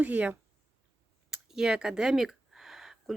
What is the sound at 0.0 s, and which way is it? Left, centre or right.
Speech, right.